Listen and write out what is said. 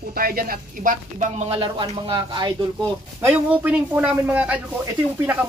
Po tayo dyan at iba't ibang mga laruan, mga ka-idol ko. Ngayong opening po namin, mga ka-idol ko, ito yung pinaka